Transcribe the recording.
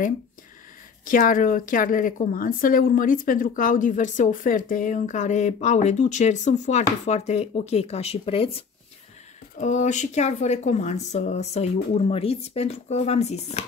Chiar le recomand să le urmăriți pentru că au diverse oferte în care au reduceri, sunt foarte, foarte ok ca și preț. Și chiar vă recomand să-i urmăriți pentru că v-am zis,